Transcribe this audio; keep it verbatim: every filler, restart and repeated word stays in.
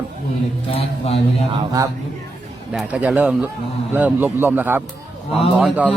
มือเหล็กการฝ่ายประชา เอาครับ แดดก็จะเริ่มเริ่มล่มๆแล้วครับ ความร้อนก็